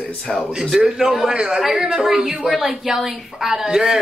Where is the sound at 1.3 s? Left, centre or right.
Right.